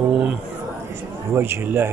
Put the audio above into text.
لوجه الله.